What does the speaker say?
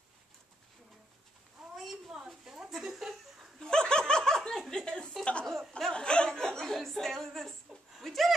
Oh, my God. Like this. No, we just stay like this. We did it!